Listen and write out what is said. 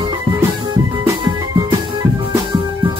(no speech)